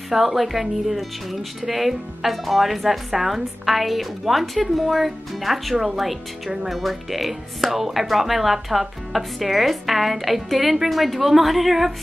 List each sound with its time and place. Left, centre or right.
0.1 s speech: centre